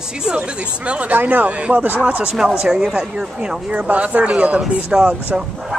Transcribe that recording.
She's so busy smelling I know. Well, there's lots of smells here. You've had your, you know, you're about 30th of these dogs, so.